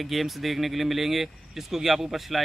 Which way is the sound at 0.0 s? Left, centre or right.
Centre.